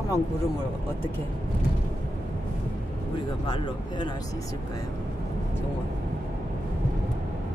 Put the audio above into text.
까만 구름을 어떻게 우리가 말로 표현할 수 있을까요? 정말.